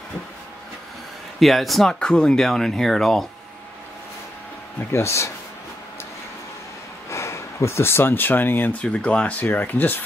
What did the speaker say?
Yeah, it's not cooling down in here at all. I guess with the sun shining in through the glass here, I can just